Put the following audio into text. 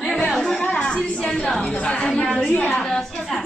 没有没有，新鲜的，是我们的特产。